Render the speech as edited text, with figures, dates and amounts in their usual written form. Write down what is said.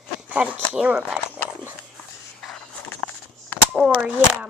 had a camera back then. Or, yeah,